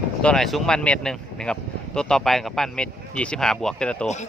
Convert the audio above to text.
ตัวไหนสูงมันเมตรหนึ่งนะครับตัวต่อไปกับปั้นเมตร25บวกแต่ละตัว